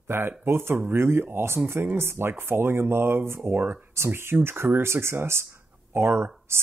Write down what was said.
That both the really awesome things like falling in love or some huge career success are